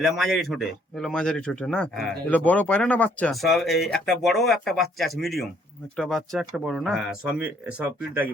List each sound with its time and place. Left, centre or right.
0.0 s speech: centre